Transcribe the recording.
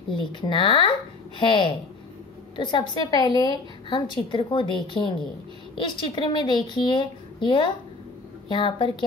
लिखना है। तो सबसे पहले हम चित्र को देखेंगे। इस चित्र में देखिए, यह यहाँ पर क्या।